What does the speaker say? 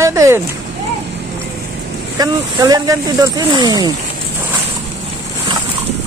Din. Kan kalian kan tidur sini.